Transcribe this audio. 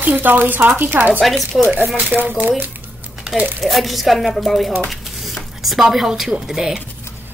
With all these hockey cards. Oh, I just pulled a Montreal goalie. I just got another Bobby Hull. It's Bobby Hull 2 of the day.